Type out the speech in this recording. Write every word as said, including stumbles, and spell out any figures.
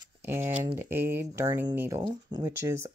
And a darning needle, which is